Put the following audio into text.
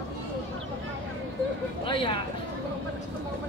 Oh iya.